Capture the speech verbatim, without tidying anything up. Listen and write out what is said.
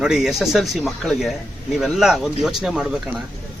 ನೋಡಿ, S S L C ಮಕ್ಕಳಿಗೆ ನೀವೆಲ್ಲ ಒಂದು ಯೋಚನೆ ಮಾಡ್ಬೇಕಣ್ಣ.